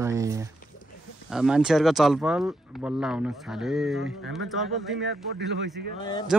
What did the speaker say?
मान्छेहरूको चलपल बल्ल आउन थाले। हामी पनि चलपल तिमी यार, बहुत ढिलो भइसक्यो।